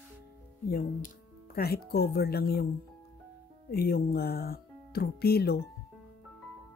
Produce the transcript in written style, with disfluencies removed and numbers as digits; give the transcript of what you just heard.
Yung kahit cover lang yung throw pillow.